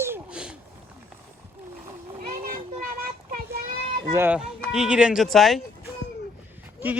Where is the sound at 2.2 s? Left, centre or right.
Right.